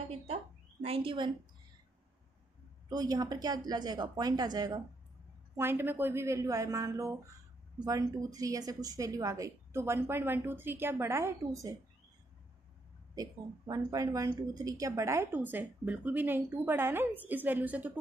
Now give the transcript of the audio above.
कितना? 91। तो यहाँ पर क्या आ जाएगा? पॉइंट आ जाएगा। पॉइंट में कोई भी वैल्यू आए, मान लो 1 2 3 ऐसे कुछ वैल्यू आ गई, तो 1.123 क्या बड़ा है 2 से? देखो 1.123 क्या बड़ा है 2 से? बिल्कुल भी नहीं, 2 बड़ा है ना इस वैल्यू से, तो 2।